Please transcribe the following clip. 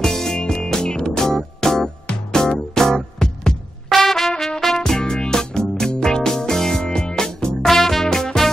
(no speech)